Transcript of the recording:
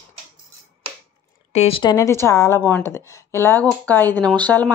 Taste అనేది చాలా బాగుంటుంది. ఇలాగ ఒక్క 5 నిమిషాలు.